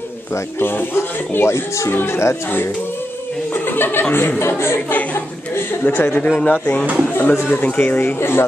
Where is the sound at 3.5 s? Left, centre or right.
Left.